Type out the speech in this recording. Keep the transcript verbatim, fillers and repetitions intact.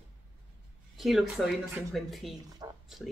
He looks so innocent when he sleeps.